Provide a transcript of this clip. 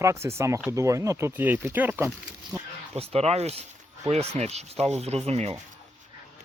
Фракції саме ходової. Ну, тут є і п'ятерка. Ну, постараюсь пояснити, щоб стало зрозуміло.